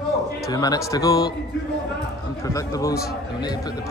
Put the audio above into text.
2 minutes to go. Unpredictables. They'll need to put the